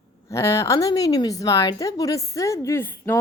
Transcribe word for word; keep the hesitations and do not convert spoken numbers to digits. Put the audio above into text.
Ee, ana menümüz vardı. Burası düz.